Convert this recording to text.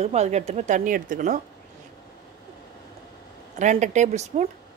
அதுக்கு எடுத்துகிட்டு தண்ணி எடுத்துக்கணும். 2 table spoon.